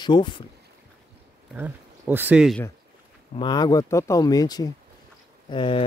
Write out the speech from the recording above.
Enxofre, né? Ou seja, uma água totalmente